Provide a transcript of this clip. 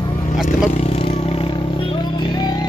Hasta.